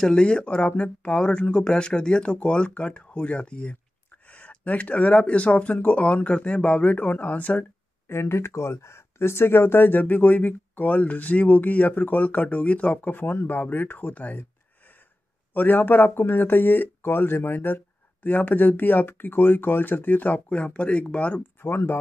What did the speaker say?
चल रही है और आपने पावर बटन को प्रेस कर दिया तो कॉल कट हो जाती है। नेक्स्ट, अगर आप इस ऑप्शन को ऑन करते हैं vibrate on answer ended call, तो इससे क्या होता है, जब भी कोई भी कॉल रिसीव होगी या फिर कॉल कट होगी तो आपका फ़ोन वाइब्रेट होता है। और यहाँ पर आपको मिल जाता है ये कॉल रिमाइंडर, तो यहाँ पर जब भी आपकी कोई कॉल चलती है तो आपको यहाँ पर एक बार फ़ोन।